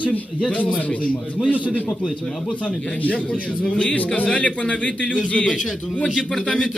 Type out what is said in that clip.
Я чим меру займатися? Ми його сюди покличемо, або самі принесемо. Я хочу звернути Вы сказали поновити Ви ж людей. Вот вибачайте, ну, ви ж департамент.